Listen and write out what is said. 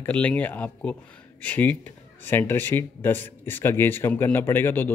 कर लेंगे। आपको sheet, centre sheet 10 इसका गेज कम करना पड़ेगा। तो।